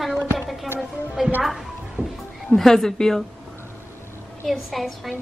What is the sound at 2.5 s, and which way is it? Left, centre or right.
Speech, centre.